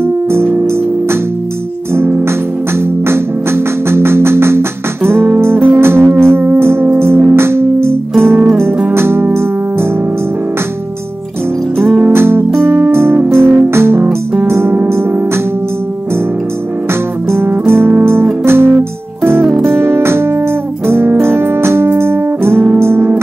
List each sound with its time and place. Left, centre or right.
0.0 s music: right
2.0 s music: right
12.1 s music: right
14.0 s music: right
14.5 s music: right
17.5 s music: right